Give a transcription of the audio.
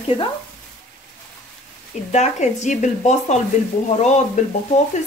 كده. الدعكه دي بالبصل بالبهارات بالبطاطس.